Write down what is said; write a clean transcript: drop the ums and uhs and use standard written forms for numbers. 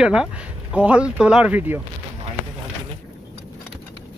না, কল তোলার ভিডিও।